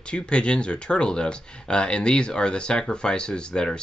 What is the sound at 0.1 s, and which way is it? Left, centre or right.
Speech, left.